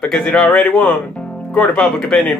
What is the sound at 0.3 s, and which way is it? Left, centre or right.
Speech, left.